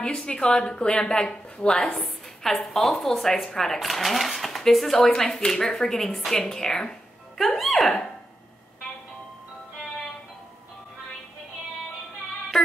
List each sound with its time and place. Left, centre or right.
0.0 s a woman's voice: centre
1.8 s a woman's voice: centre